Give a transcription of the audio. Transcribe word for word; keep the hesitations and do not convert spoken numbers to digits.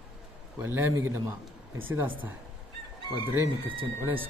Waa laamigii dhammaa ay sidaas tahay, waad dareemi kartiin culays.